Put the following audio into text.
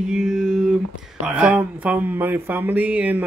You. From my family and